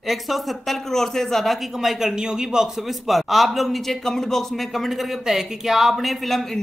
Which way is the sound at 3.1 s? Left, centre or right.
Centre.